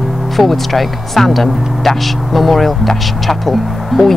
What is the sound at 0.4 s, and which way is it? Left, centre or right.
Speech, centre.